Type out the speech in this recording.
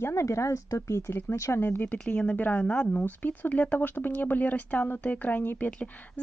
Я набираю 100 петелек. Начальные 2 петли я набираю на одну спицу для того, чтобы не были растянутые крайние петли.